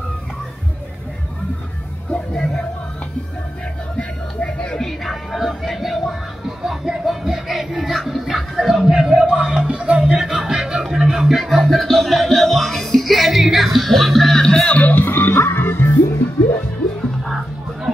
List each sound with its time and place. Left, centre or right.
2.0 s music: centre
4.4 s music: left
4.7 s music: centre; by 16.0 s left